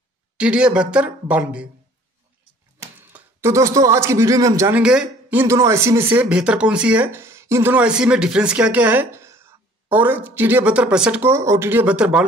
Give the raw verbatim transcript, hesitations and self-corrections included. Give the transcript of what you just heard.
T D A बहत्तर बानवे। तो दोस्तों आज की वीडियो में हम जानेंगे इन दोनों आईसी में से बेहतर कौन सी है, इन दोनों आईसी में डिफरेंस क्या क्या है और T D A बहत्तर पैंसठ को और T D A बहत्तर बानवे।